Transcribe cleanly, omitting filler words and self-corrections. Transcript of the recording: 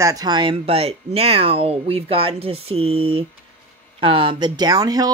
That time, but now we've gotten to see the downhill.